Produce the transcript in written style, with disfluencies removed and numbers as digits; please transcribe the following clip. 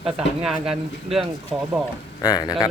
ประสานงานกันเรื่องขอบ่อ นะครับ